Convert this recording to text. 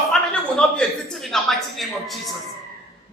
Family will not be a victim in the mighty name of Jesus.